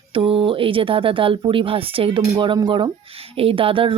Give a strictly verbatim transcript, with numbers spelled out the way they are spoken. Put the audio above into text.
তো এই যে দাদা ডালপুরি ভাজছে একদম গরম গরম। এই দাদার।